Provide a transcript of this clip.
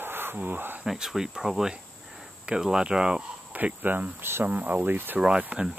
Ooh, next week probably. Get the ladder out, pick them. Some I'll leave to ripen.